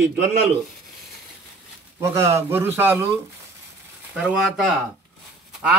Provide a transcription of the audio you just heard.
జొన్నలు ఒక గొర్రుసాలు, తర్వాత.